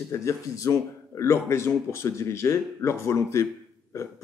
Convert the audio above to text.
C'est-à-dire qu'ils ont leur raison pour se diriger, leur volonté.